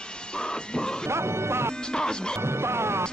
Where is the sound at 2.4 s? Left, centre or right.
Right.